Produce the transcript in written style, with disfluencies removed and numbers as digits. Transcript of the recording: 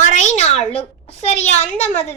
6 4. சரியா? அந்த மாதிரி.